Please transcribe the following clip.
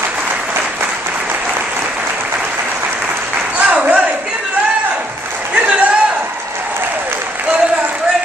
All right, give it up! Give it up! One of our great